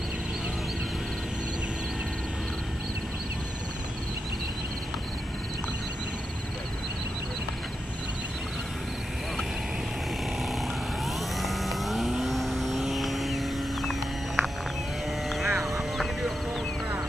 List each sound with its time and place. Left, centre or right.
11.3 s vehicle: centre
15.2 s music: centre